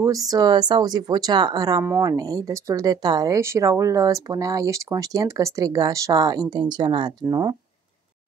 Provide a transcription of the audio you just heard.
S-a auzit vocea Ramonei destul de tare și Raul spunea: ești conștient că strigă așa intenționat, nu?